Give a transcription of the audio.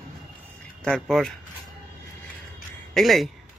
তারপর এগুলাই।